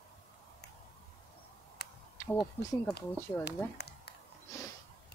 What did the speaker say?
О, вкусненько получилось, да?